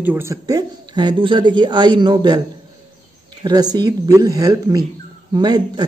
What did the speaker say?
जोड़ सकते हैं। दूसरा देखिए, I know well Rashid will help me, मैं।